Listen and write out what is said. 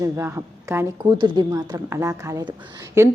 వివాహం. కానీ కూతురిది మాత్రం అలా కాలేదు.